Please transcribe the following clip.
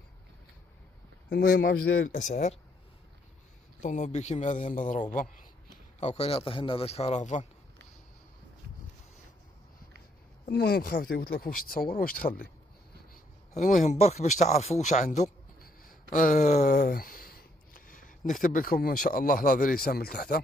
المهم ما عرفتش داير الأسعار. طوموبيل كيما هذه مضروبة، او كان يعطيه لنا هذا الكرفان. المهم خاوتي قلت لك واش تصور واش تخلي، المهم برك باش تعرفوا واش عنده. نكتب لكم ان شاء الله l'adresse من تحت.